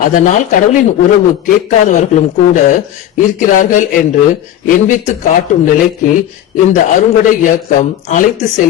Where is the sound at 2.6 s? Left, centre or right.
Left.